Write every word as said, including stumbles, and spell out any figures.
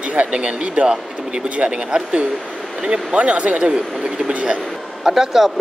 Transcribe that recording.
Berjihad dengan lidah, kita boleh berjihad dengan harta. Maknanya banyak sangat cara untuk kita berjihad. Adakah